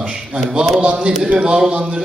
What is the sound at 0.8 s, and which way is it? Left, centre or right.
A man's voice, right.